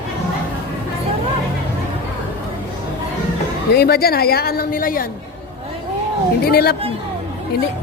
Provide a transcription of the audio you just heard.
Yung iba dyan, hayaan lang nila yan. Hindi nila, hindi,